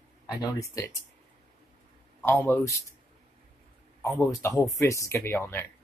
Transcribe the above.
I noticed that almost the whole fist is going to be on there.